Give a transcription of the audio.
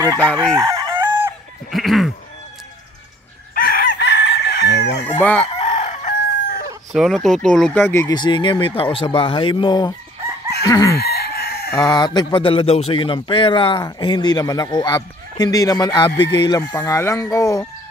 Secretary. Ewan ko ba. So natutulog ka, gigisingin, may tao sa bahay mo. At nagpadala daw sa iyo ng pera. Eh, hindi naman Abigail ang pangalan ko.